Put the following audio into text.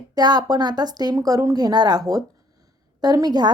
त्या आपण आता स्टीम करून घेणार आहोत. तर मी गॅस